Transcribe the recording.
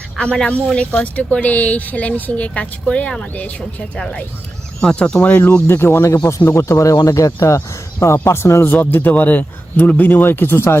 আমার আম্মু অনেক কষ্ট করে এই সেলাই মেশিনের কাজ করে আমাদের সংসার চালায়। আচ্ছা, তোমার এই লোক দেখে অনেকে পছন্দ করতে পারে, অনেকে একটা পার্সোনাল জব দিতে পারে, যদি বিনিময়ে কিছু চায়।